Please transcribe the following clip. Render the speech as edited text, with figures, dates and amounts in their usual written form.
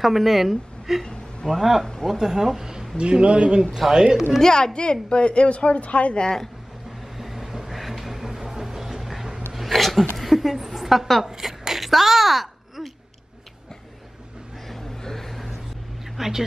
Coming in. What happened? What the hell? Did you not even tie it? Yeah, I did, but it was hard to tie that. Stop. Stop! I just